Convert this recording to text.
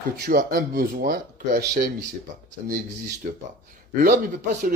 Que tu as un besoin que Hachem il sait pas. Ça n'existe pas. L'homme, il ne peut pas se